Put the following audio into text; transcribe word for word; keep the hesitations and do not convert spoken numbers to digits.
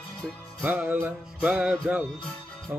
Spent my last five dollars.